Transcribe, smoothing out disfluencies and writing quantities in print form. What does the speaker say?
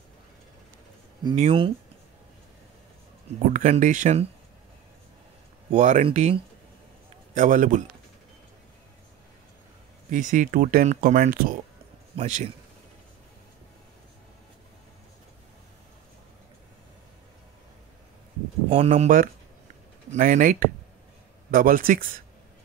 New, good condition, warranty available. PC210 Comanco machine. Phone number 9866.